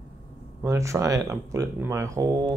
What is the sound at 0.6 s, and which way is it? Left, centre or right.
Speech, centre.